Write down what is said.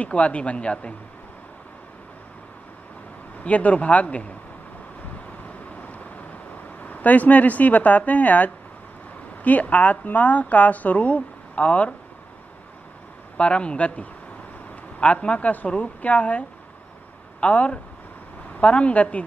भौतिकवादी बन जाते हैं। ये दुर्भाग्य है। तो इसमें ऋषि बताते हैं आज कि आत्मा का स्वरूप और परम गति। आत्मा का स्वरूप क्या है और परम गति।